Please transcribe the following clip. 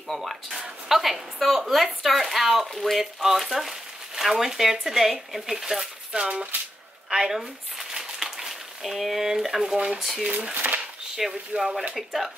Keep on watching. Okay, so let's start out with Ulta. I went there today and picked up some items, and I'm going to share with you all what I picked up.